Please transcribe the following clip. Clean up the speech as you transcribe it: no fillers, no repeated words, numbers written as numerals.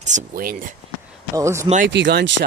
It's wind. Oh, this might be gunshots.